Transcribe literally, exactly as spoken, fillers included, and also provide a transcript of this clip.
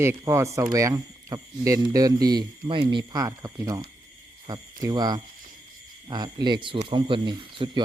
เลขพ่อแสวงครับเด่นเดินดีไม่มีพลาดครับพี่น้อง ครับถือว่า อ่าเลขสูตรของเพิ่นนี่สุดยอด